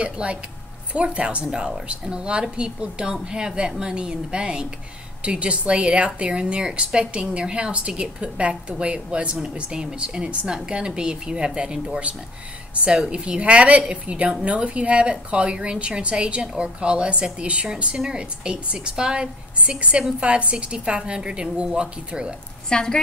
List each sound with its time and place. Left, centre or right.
0.0 s a woman's voice: right
12.8 s a woman's voice: right
22.7 s a woman's voice: centre